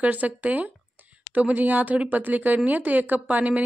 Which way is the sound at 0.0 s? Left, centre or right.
Right.